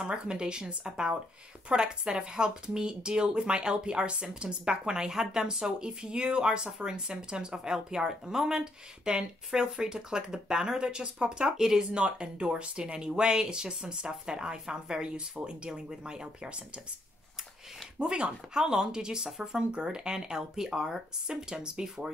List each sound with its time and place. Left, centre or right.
0.0 s speech: right
11.8 s speech: right
16.4 s speech: right
18.5 s speech: right